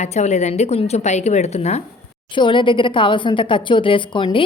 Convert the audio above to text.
Match అవ్వలేదండి, కొంచెం పైకి పెడుతున్నా. షోల్డర్ దగ్గర కావాల్సినంత ఖర్చు వదిలేసుకోండి.